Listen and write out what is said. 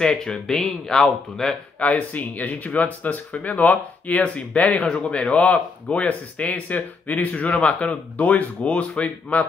É bem alto, né? Aí, assim, a gente viu uma distância que foi menor e, assim, Bellingham jogou melhor, gol e assistência, Vinícius Júnior marcando 2 gols, foi uma